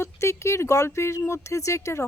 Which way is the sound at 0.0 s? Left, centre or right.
Left.